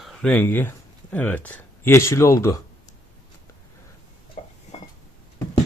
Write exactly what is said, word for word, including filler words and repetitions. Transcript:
Rengi evet yeşil oldu.